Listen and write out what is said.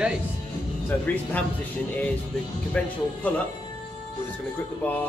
So the reason for hand position is the conventional pull-up, we're just going to grip the bar.